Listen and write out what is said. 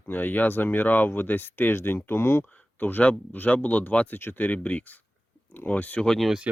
Я замірав десь тиждень тому, то вже було 24 брікс. Ось сьогодні ось я.